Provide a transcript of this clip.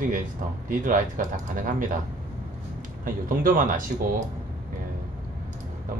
레지스터, read write가 다 가능합니다. 한 요 정도만 아시고, 예,